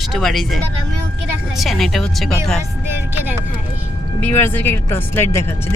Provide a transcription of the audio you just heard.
বাড়ি যায়, বুঝছেন? এটা হচ্ছে কথা। ভিউয়ার্সদেরকে একটা টর্চ লাইট দেখাচ্ছে।